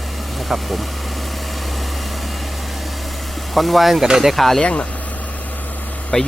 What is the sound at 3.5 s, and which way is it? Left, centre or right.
Speech, centre.